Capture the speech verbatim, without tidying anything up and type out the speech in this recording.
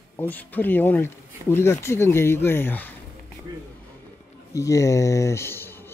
오스프리 오늘 우리가 찍은 게 이거예요. 이게.